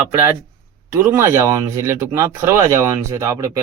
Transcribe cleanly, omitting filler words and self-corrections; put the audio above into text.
આપણે આજ ટૂરમાં જવાનું છે, એટલે ટૂંકમાં ફરવા જવાનું છે. તો આપણે.